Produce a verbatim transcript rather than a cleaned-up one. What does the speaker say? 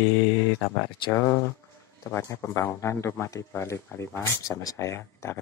Tambakrejo, tepatnya pembangunan rumah tipe lima puluh lima bersama saya. Kita akan